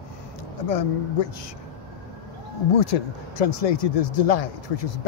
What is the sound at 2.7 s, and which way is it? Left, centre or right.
Speech, left.